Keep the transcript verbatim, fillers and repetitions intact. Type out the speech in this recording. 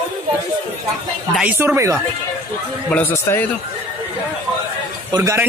ढाई सौ रुपये का, बड़ा सस्ता है ये तो। और गारंटी।